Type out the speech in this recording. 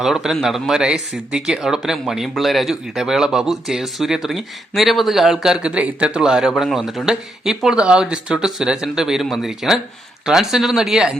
അതോടൊപ്പം നടന്മാരായ സിദ്ദിഖ്, അതോടൊപ്പം മണിയൻപിള്ള രാജു, ഇടവേള ബാബു, ജയസൂര്യ തുടങ്ങി നിരവധി ആൾക്കാർക്കെതിരെ ഇത്തരത്തിലുള്ള ആരോപണങ്ങൾ വന്നിട്ടുണ്ട്. ഇപ്പോൾ ആ ഒരു ലിസ്റ്റിലോട്ട് സുരാജിന്റെ പേരും വന്നിരിക്കുകയാണ്. ട്രാൻസ്ജെൻഡർ നടിയെ